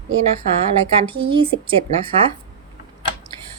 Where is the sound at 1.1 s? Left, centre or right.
Right.